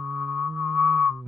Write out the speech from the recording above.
(no speech)